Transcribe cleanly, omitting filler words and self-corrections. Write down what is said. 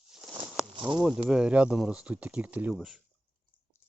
А вон, диви, рядом ростуть такі, як ти любиш.